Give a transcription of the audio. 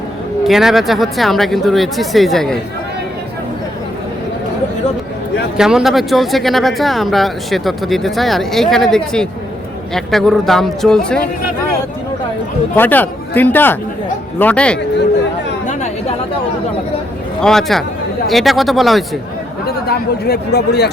কেনা বেচা হচ্ছে, আমরা কিন্তু রয়েছি সেই জায়গায়। কেমন দামে চলছে কেনা বেচা আমরা সে তথ্য দিতে চাই। আর এইখানে দেখছি একটা গরুর দাম চলছে। কয়টা? তিনটা লটে? না না, এটা আলাদা, ও দুটো আলাদা। ও আচ্ছা, এটা কত বলা হয়েছে? এটা তো দাম বলছি ভাই পুরোপুরি।